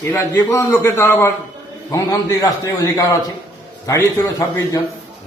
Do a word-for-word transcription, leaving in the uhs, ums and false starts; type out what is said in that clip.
এরা যে কোনো লোকের দাঁড়াবার গণতান্ত্রিক রাষ্ট্রের অধিকার আছে, দাঁড়িয়েছিল ছাব্বিশ জন।